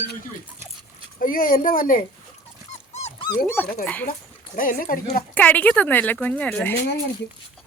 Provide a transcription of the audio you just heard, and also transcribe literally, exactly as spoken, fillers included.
അയ്യോ, എന്റെ മന്നെ. അയ്യോ, എടാ കടിക്കൂടാ. എടാ, എന്നെ കടിക്കൂടാ. കടിക്കത്തൊന്നുമില്ല, കുഞ്ഞല്ലേ. എന്നെ എങ്ങാനും കടിക്കും.